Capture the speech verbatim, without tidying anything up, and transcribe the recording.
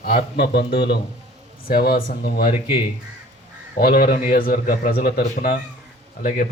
ఆత్మ బంధువులు సేవా సంఘం వారికి పోలవరం నియోజకవర్గ ప్రజల తరపున అలాగే.